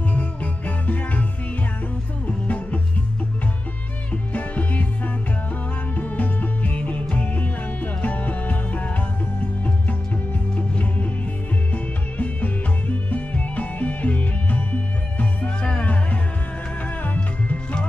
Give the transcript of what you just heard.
Kekasih yang tulus dan kisah kelamku kini hilang terhapus.